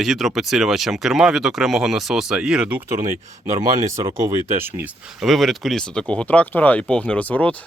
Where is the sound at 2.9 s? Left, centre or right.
Right.